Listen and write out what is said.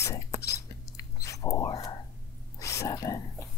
6, 4, 7.